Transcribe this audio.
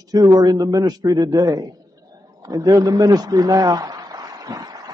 Two are in the ministry today. And they're in the ministry now.